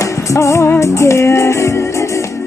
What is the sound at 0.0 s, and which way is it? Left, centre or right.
Music, left.